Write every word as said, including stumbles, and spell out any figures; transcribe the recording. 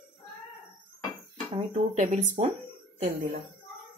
আমি two table spoon তেল দিলাম।